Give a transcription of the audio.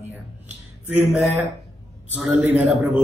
है। फिर मैं सडनली मैंने अपने